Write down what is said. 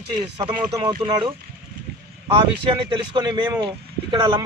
సతమతమవుతున్నాడు. ఆ విషయాన్ని తెలుసుకొని మేము ఇక్కడ.